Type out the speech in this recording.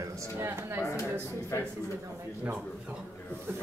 Yeah, and I think the suitcases they don't like. No.